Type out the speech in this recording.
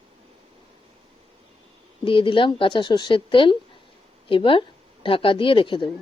দিয়ে দিলাম কাঁচা সর্ষের তেল। এবার ঢাকা দিয়ে রেখে দেবো।